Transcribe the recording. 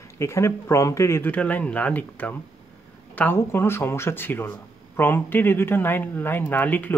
এখানে প্রম্পটের এই দুইটা লাইন না লিখতাম তাও কোনো সমস্যা ছিল না। প্রম্পটের এই দুইটা লাইন না লিখলেও।